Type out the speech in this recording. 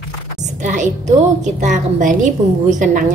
Setelah itu kita kembali bumbui kentangnya.